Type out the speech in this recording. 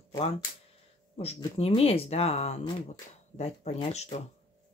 План. Может быть, не месть, да, а ну вот дать понять, что.